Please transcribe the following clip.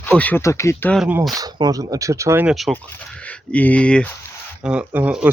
Ось отакий термос, можна, чи чайничок. І ось.